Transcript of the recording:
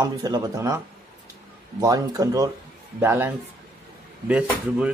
ஆம்பிளிஃபையரில் பார்த்தோம்னா volume control, balance, bass treble.